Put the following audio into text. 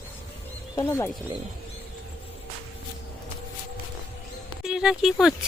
চলো বাড়ি চলে যাই। এরা কি করছে?